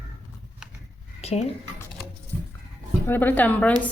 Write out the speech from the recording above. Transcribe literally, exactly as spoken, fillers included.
Okay, അതേപോലെ temperance.